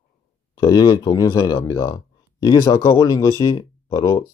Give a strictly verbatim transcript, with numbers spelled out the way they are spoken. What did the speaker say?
자, 여기가 동영상이 나옵니다. 여기서 아까 올린 것이 바로.